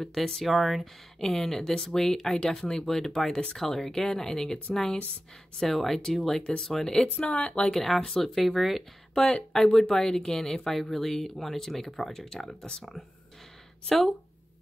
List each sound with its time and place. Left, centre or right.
0.0 s speech: centre
5.6 s speech: centre
7.2 s speech: left
7.7 s speech: centre
9.1 s speech: centre
13.8 s speech: centre